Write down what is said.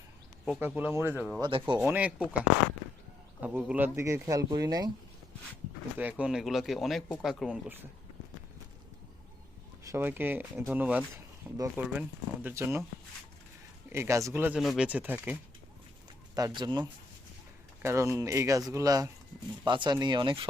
পোকাগুলা মরে যাবে বাবা, দেখো অনেক পোকা। আবুগুলার দিকে খেয়াল করি নাই, কিন্তু এখন এগুলাকে অনেক পোকা আক্রমণ করছে। সবাইকে ধন্যবাদ, দোয়া করবেন আমাদের জন্য, এই গাছগুলা যেন বেঁচে থাকে তার জন্য, কারণ এই গাছগুলা বাঁচা নিয়ে অনেক।